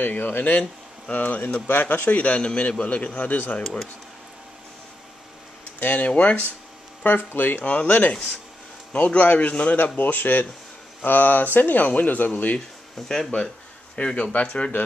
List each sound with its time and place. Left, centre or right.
0.0 s a man's voice: left
5.8 s speech: left
6.0 s a man's voice: left
7.0 s a man's voice: left
9.2 s a man's voice: left
9.9 s speech: left
13.3 s a man's voice: left